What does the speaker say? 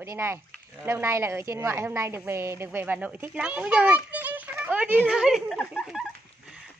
Đi này. Lâu nay là ở trên ngoại, hôm nay được về bà nội thích lắm. Ôi giời. Ôi đi rồi.